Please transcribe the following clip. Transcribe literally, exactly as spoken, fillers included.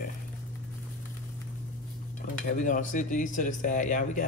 Okay, we're gonna sit these to the side, y'all. We got